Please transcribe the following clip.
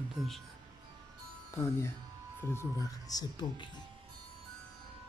Barberze. Panie w fryzurach z epoki.